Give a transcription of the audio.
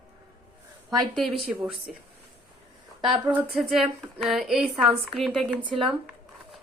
হোয়াইটটাই বেশি পরছি। তারপর হচ্ছে যে এই সানস্ক্রিনটা কিনছিলাম।